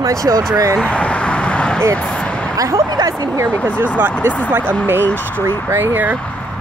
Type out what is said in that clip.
My children. I hope you guys can hear me because this is like a main street right here.